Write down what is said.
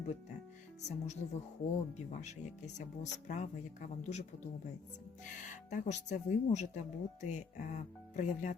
Любите. Це, можливо, хобі ваше якесь або справа, яка вам дуже подобається. Також це ви можете бути, проявляти.